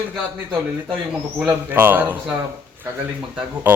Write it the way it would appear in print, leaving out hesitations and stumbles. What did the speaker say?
Kat nito, lilitaw yung mangkukulam. Kaya gaano pa sila kagaling magtago.